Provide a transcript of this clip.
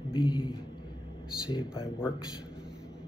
Be saved by works?